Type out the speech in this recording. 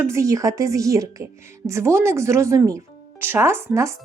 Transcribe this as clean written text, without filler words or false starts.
З'їхати з гірки, дзвоник зрозумів – час настав.